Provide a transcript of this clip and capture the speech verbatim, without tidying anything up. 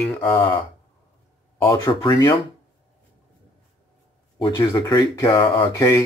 Uh, Ultra Premium, which is the uh, K.